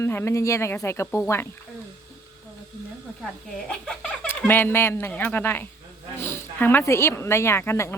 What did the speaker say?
ให้มันเย็นๆแล้วก็ใส่กระปุกไว้ เออพอกินเนื้อขอขาดแก แม่นแม่นหนึ่งเอาก็ได้ ทางมันสิอิ่มได้อยากกันหนึ่ง